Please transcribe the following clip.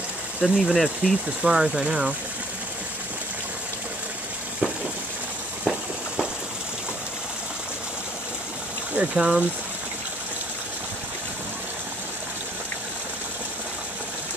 Doesn't even have teeth as far as I know. Here it comes.